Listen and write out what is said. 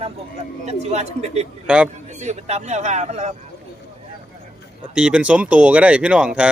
นำผมก็จักสิว่าจังใด ครับ ซื้อไปตามเนื้อผ้ามันล่ะครับ ตีเป็นสมโตก็ได้พี่น้องถ้า